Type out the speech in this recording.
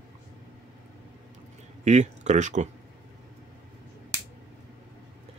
И крышку.